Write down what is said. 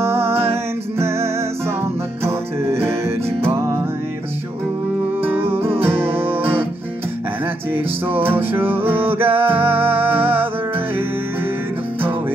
Kindness on the cottage by the shore, and at each social gathering a flowing.